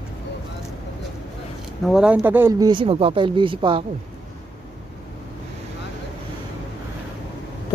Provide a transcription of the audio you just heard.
Nawala yung taga LBC, magpapa-LBC pa ako eh.